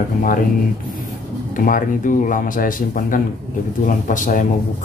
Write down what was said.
Kemarin itu lama saya simpan kan, kebetulan pas saya mau buka.